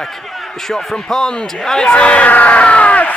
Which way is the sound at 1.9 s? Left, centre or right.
Left.